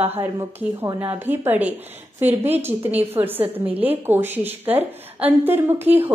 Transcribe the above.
बाहरमुखी होना भी पड़े, फिर भी जितनी फुर्सत मिले कोशिश कर अंतर्मुखी हो।